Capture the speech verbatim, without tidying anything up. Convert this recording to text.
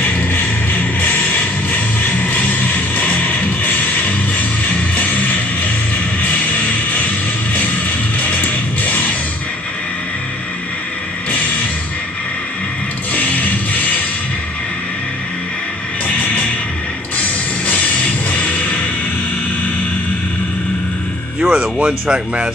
You are the one-track master.